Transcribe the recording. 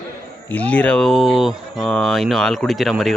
ಇಲ್ಲಿರೋ ಇನ್ನೂ ಹಾಲು ಕುಡಿತಿರೋ ಮರಿಗಳು.